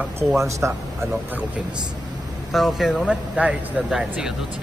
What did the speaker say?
考案したあのタコ犬です。タコ犬のね、第1弾、第2弾。